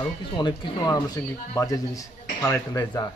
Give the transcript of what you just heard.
আরও কিছু অনেক কিছু আনুষঙ্গিক বাজে জিনিস ফালাই টালাই যা।